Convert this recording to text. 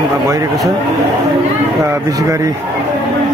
भइरहेको छ। विशेष गरी।